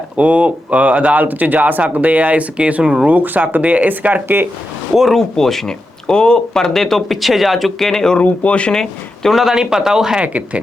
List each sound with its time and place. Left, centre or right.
0.2 s speech: right
3.1 s speech: right
4.9 s speech: centre
8.2 s speech: left
8.7 s speech: centre
9.3 s speech: centre
10.2 s speech: right